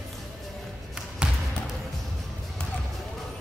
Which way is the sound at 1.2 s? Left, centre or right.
Centre.